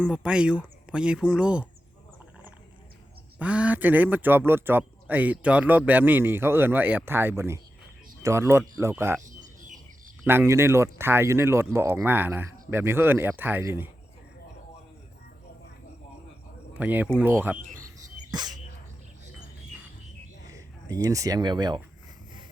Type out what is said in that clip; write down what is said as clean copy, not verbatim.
บ่ไปอยู่พ่อใหญ่พุงโล ป้าจังไดมาจอบรถจอบไอ้จอดรถแบบนี้นี่เขาเอิ้นว่าแอบถ่ายบ่นี่ จอดรถแล้วก็ นั่งอยู่ในรถถ่ายอยู่ในรถบ่ออกมานะแบบนี้เขาเอิ้นแอบถ่ายดินี่ พ่อใหญ่พุงโลครับ ได้ยินเสียงแว่วๆ